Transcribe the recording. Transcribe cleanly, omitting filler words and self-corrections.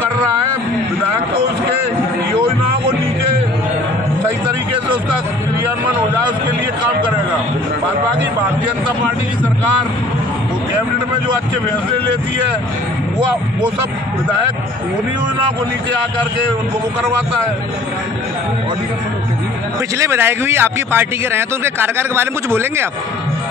कर रहा है। विधायक को उसके योजनाओं को नीचे सही तरीके से उसका क्रियान्वयन हो जाए उसके लिए काम करेगा। बाद बाकी भारतीय जनता पार्टी की सरकार वो कैबिनेट में जो अच्छे फैसले लेती है वो सब विधायक उन्हीं योजनाओं को नीचे आकर के उनको वो करवाता है। और पिछले विधायक भी आपकी पार्टी के रहे हैं, तो उनके कार्यकाल के बारे में कुछ बोलेंगे आप?